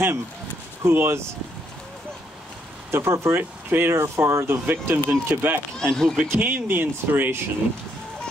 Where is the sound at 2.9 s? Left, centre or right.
Right.